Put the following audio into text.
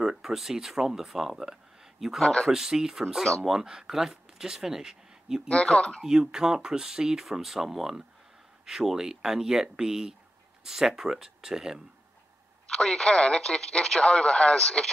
Proceeds from the Father. You can't proceed from someone. Could I just finish? You can't proceed from someone, surely, and yet be separate to him. Well, you can if Jehovah has.